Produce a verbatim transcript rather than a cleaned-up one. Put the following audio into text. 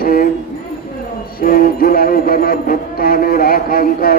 সেই জুলাই গণঅভ্যুত্থানের আকাঙ্ক্ষা।